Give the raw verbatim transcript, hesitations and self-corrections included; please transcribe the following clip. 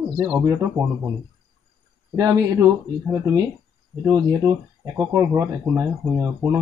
যে অবিৰত পৌনঃপুনিক। এতিয়া আমি এইটো এইফালে তুমি এইটো যিহেতু এককৰ ঘৰত একো নাই, পূৰ্ণ।